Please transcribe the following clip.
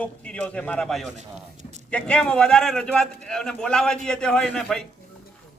દુઃખ થઈ રહ્યો છે મારા ભાઈઓને કે કેમ વધારે રજૂઆત અને બોલાવા જઈએ તે હોય ને ભાઈ.